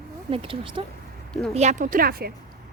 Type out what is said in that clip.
Nagrywasz to? No. Ja potrafię.